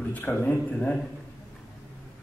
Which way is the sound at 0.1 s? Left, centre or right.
Left.